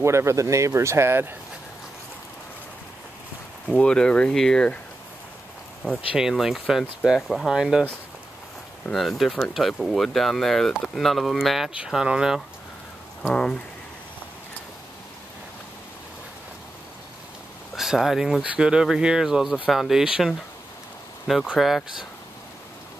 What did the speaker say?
Whatever the neighbors had. Wood over here, a chain link fence back behind us, and then a different type of wood down there that none of them match. I don't know. Siding looks good over here, as well as the foundation. No cracks.